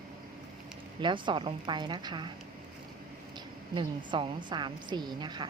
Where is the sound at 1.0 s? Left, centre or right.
Centre.